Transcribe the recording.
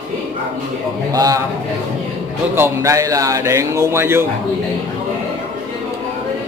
Và cuối cùng đây là điện Ngưu Ma Vương.